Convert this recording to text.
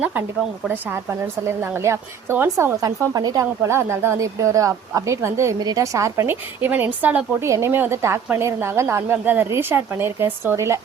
கண்டிப்பாக உங்க கூட ஷேர் பண்ணுறேன்னு சொல்லியிருந்தாங்க இல்லையா? ஸோ ஒன்ஸ் அவங்க கன்ஃபார்ம் பண்ணிட்டாங்க போல. அதனால தான் வந்து இப்படி ஒரு அப்டேட் வந்து இமீடியட்டாக ஷேர் பண்ணி ஈவன் இன்ஸ்டாவில் போட்டு என்னையுமே வந்து டேக் பண்ணியிருந்தாங்க. நானுமே வந்து அதை ரீஷேர் பண்ணியிருக்கேன் ஸ்டோரியில்.